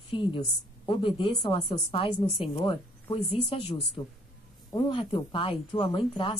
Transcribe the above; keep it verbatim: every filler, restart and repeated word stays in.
Filhos, obedeçam a seus pais no Senhor, pois isso é justo. Honra teu pai e tua mãe traço.